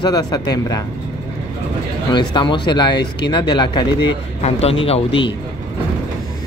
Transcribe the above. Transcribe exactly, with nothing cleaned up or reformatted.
De setembre. Estamos en la esquina de la calle de Antoni Gaudí.